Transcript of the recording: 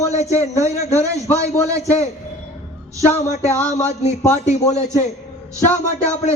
બોલે છે, નરેશભાઈ બોલે છે? શા માટે આમ આદમી પાર્ટી બોલે છે? શા માટે આપણે?